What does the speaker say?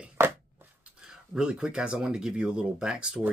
Really quick, guys, I wanted to give you a little backstory.